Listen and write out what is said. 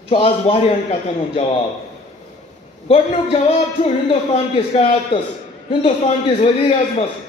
چھُ آز واریاہن کتھن ہُنٛد جواب۔ گۄڈنیُک جواب چھُ ہندوستان کِس قیادتس، ہندوستان کِس وزیر اعظمس۔